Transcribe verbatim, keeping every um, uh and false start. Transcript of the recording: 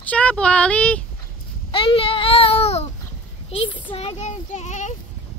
Job, Wally. Oh no! He's part of this.